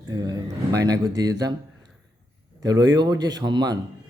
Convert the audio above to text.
বায়না করতে যেতাম। তা রবিবাবুর যে সম্মান।